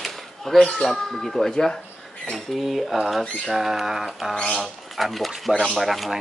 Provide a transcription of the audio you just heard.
Oke, begitu aja. Nanti kita unbox barang-barang lain.